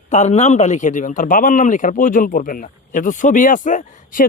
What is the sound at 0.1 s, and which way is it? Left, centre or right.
A man's voice, left.